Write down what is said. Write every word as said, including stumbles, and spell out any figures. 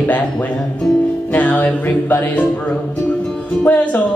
Back when, now everybody's broke. Where's all